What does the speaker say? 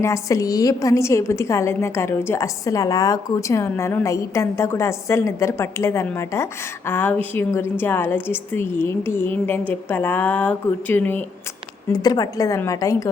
అస్సలు ఏ పని చేయబుద్ధి కాలేదు నాకు ఆ రోజు. అస్సలు అలా కూర్చొని ఉన్నాను. నైట్ అంతా కూడా అస్సలు నిద్ర పట్టలేదన్నమాట. ఆ విషయం గురించి ఆలోచిస్తూ ఏంటి ఏంటి అని చెప్పి అలా కూర్చుని నిద్ర పట్టలేదన్నమాట. ఇంకా.